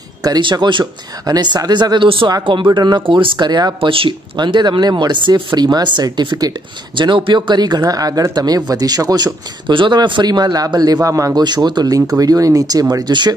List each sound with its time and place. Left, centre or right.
0.2 s speech: right
1.2 s speech: right
7.1 s speech: right
9.8 s speech: right
11.3 s speech: right
13.0 s speech: right